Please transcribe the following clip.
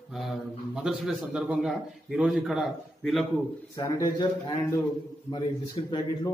Mothers day సందర్భంగా ఈరోజు ఇక్కడ వీళ్లకు శానిటైజర్ అండ్ మరి బిస్కెట్ ప్యాకెట్లు.